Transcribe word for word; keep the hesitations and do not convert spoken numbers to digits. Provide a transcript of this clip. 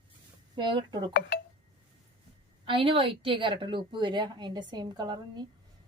വേഗം ഇട്ട് കൊടുക്കും. അതിന് white correct loop വരിക. അതിന്റെ സെയിം കളർ ഇനി.